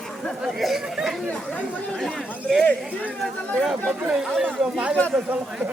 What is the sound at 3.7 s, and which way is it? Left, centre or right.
Speech, centre.